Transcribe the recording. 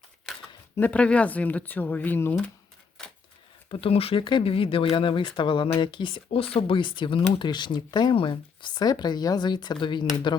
Не прив'язуємо до цього війну, тому що яке б відео я не виставила на якісь особисті внутрішні теми, все прив'язується до війни.